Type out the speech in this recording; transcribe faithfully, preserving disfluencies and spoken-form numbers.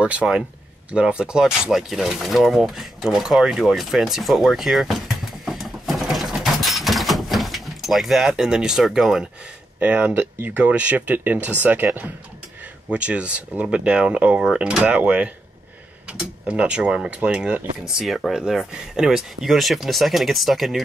Works fine. You let off the clutch like, you know, your normal, normal car. You do all your fancy footwork here. Like that, and then you start going. And you go to shift it into second, which is a little bit down, over, and that way. I'm not sure why I'm explaining that. You can see it right there. Anyways, you go to shift into second, it gets stuck in neutral.